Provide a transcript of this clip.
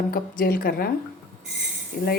1 cup జీలకర్ర.